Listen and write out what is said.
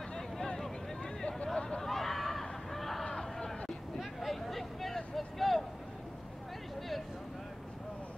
Hey, 6 minutes, let's go. Finish this.